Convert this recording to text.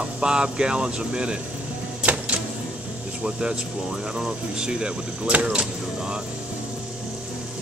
5 gallons a minute is what that's flowing. I don't know if you can see that with the glare on it or not.